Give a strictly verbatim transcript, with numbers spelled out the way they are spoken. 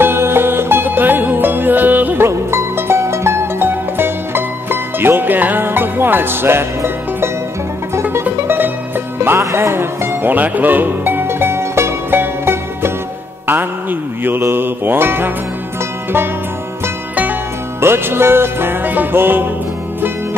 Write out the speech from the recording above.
With a pale yellow rose, your gown of white satin, my half worn out clothes. I knew your love one time, but your love now he holds.